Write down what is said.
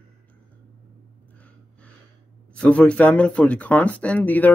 So for example, for the constant, these are